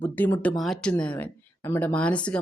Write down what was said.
ബുദ്ധിമുട്ട് മാറ്റുന്നവൻ, നമ്മുടെ മാനസിക.